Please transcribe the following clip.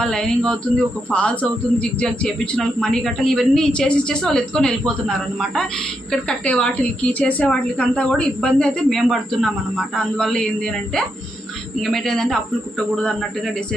Lining అవుతుంది, ఒక falls అవుతుంది, జిగ్ జాగ్ చేయించిన వాళ్ళకి మనీ కట్టాలి. ఇవన్నీ చేసి ఇచ్చేసి వాళ్ళు ఎత్తుకొని వెళ్ళిపోతున్నారు అనమాట. ఇక్కడ కట్టే వాటికి చేసే వాటికి అంతా కూడా ఇబ్బంది అయితే మేము పడుతున్నాం అనమాట. అందువల్ల ఏంది అని అంటే ఇంకేంటంటే అప్పులు కుట్టకూడదు అన్నట్టుగా డిసైడ్.